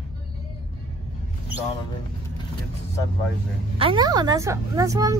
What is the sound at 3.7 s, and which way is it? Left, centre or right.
A woman's voice, centre.